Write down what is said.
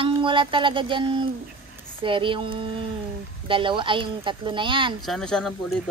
Ang wala talaga dyan, sir, yung dalawa, ay yung tatlo na yan. Sana po dito.